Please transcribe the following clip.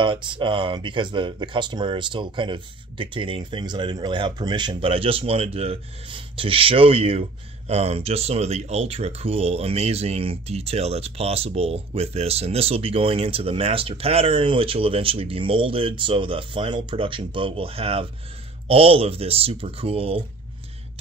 Because the customer is still kind of dictating things and I didn't really have permission, but I just wanted to show you just some of the ultra cool, amazing detail that's possible with this. And this will be going into the master pattern, which will eventually be molded. So the final production boat will have all of this super cool